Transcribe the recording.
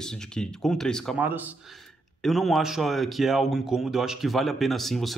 De que com três camadas, eu não acho que é algo incômodo, eu acho que vale a pena sim você.